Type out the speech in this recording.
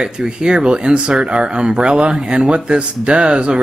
Right through here, we'll insert our umbrella, and what this does over